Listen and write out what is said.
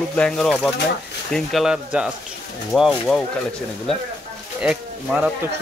হলুদ লেহেঙ্গারও অভাব নাই, pink colour just wow wow collection, এগুলা এক মারাত্মক।